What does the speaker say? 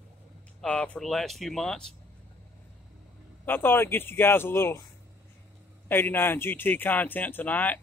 for the last few months. I thought I'd get you guys a little 89 GT content tonight.